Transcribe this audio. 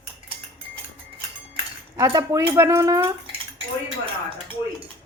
आता पोळी बनवणं. पोळी बनव आता पोळी.